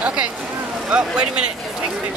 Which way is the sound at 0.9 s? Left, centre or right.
Centre.